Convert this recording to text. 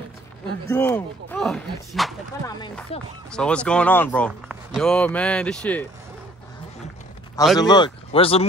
Let's go. C'est pas la même sorte. So what's going on, bro? Yo, man, this shit. How's it look? Where's the